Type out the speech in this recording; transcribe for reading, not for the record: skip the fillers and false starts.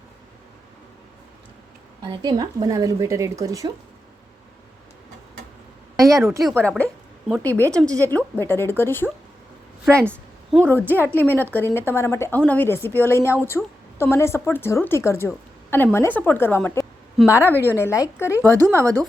અને તેમાં બનાવેલું બેટર એડ કરીશું. અહીંયા રોટલી ઉપર આપણે મોટી 2 ચમચી જેટલું બેટર એડ કરીશું. ફ્રેન્ડ્સ, હું રોજે આટલી મહેનત કરીને તમારા માટે અવનવી રેસીપીઓ લઈને આવું છું, તો મને સપોર્ટ જરૂરથી કરજો અને મને સપોર્ટ કરવા માટે મારા વિડીયોને લાઇક કરી વધુમાં વધુ.